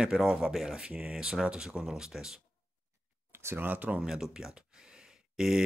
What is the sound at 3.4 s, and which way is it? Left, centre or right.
Speech, right.